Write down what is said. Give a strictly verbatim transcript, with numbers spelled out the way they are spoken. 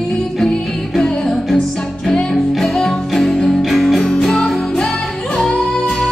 Leave me breathless, I can't help feeling we could have had it all.